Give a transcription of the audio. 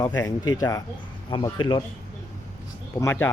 แผงที่จะเอามาขึ้นรถ ผมมาจาก